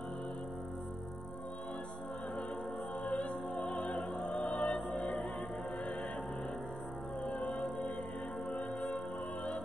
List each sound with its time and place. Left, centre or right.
3.1 s music: left
4.5 s music: left
7.2 s music: left